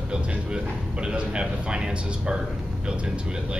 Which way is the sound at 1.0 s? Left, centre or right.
Centre.